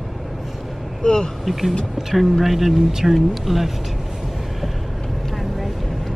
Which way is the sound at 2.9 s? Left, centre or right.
Centre.